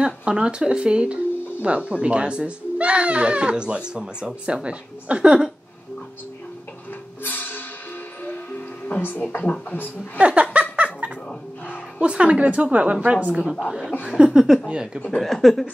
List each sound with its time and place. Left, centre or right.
0.0 s speech: right
7.2 s music: left
8.8 s speech: left
9.4 s speech: left
10.1 s laughter: right
12.0 s speech: right
13.4 s a woman's voice: centre
14.0 s a sound: centre
15.0 s a woman's voice: centre